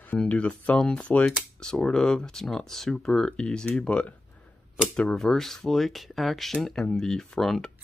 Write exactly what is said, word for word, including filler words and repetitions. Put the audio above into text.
And do the thumb flick, sort of. It's not super easy, but, but the reverse flick action and the front